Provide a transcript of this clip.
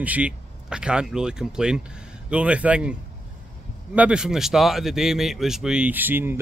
Sheet. I can't really complain. The only thing, maybe from the start of the day, mate, was we seen